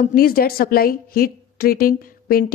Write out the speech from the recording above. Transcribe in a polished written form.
Companies that supply heat treating, painting.